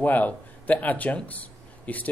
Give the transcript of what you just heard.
Well, they're adjuncts. You still